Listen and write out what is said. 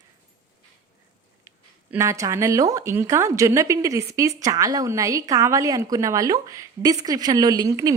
నా ఛానల్లో ఇంకా జొన్నపిండి రెసిపీస్ చాలా ఉన్నాయి. కావాలి అనుకున్న వాళ్ళు డిస్క్రిప్షన్లో లింక్ని